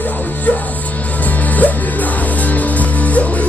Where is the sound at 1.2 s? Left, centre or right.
Left.